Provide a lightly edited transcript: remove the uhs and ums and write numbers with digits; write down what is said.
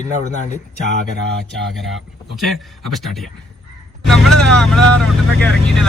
പിന്നെ അവിടുന്നാണ്ട് ചാകര ചാകര. ഓക്കെ, അപ്പൊ സ്റ്റാർട്ട് ചെയ്യാം. നമ്മളെ റോട്ടിൽ നിന്നൊക്കെ ഇറങ്ങിയിട്ട്.